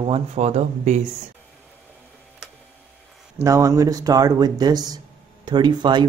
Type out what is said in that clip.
1 for the base. Now I'm going to start with this 35